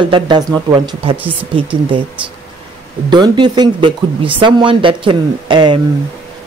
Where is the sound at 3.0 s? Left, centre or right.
Centre.